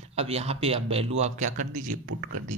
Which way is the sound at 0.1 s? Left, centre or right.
Centre.